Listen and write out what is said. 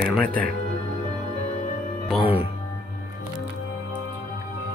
Right there. Boom.